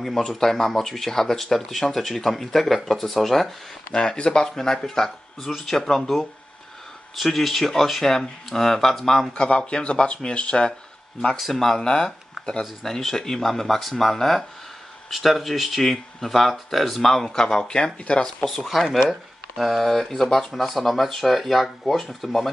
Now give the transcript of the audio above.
Mimo że tutaj mamy oczywiście HD 4000, czyli tą integrę w procesorze. I zobaczmy najpierw tak, zużycie prądu 38 W z małym kawałkiem. Zobaczmy jeszcze maksymalne. Teraz jest najniższe i mamy maksymalne 40 W też z małym kawałkiem. I teraz posłuchajmy i zobaczmy na sonometrze, jak głośny w tym momencie.